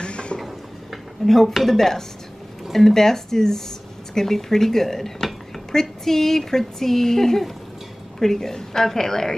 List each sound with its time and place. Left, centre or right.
0.0 s a sound: left
1.2 s dishes: centre
2.7 s a woman's voice: centre